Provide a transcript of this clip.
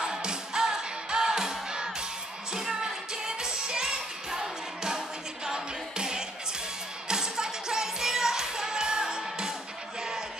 Oh, oh. You don't really give a shit. You go with it, go with it, go with it. 'Cause you're fucking crazy rock and roll. Yeah.